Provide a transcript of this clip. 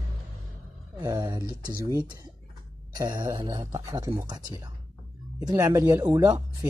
للتزويد الطائرات المقاتلة. إذن العملية الأولى في.